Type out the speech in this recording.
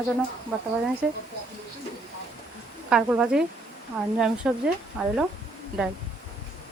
জন্য বার্তা ভাজা নিয়েছে, কারকল ভাজি আর নিরামিষ সবজি আর হলো ডাল।